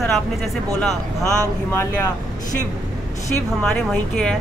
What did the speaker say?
Sir आपने जैसे बोला भांग, हिमालय, शिव हमारे वहीं के हैं।